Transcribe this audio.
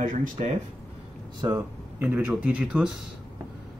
Measuring stave. So individual digitus.